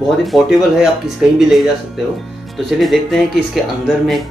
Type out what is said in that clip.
बहुत ही पोर्टेबल है, आप कहीं भी ले जा सकते हो। तो चलिए देखते हैं कि इसके अंदर में।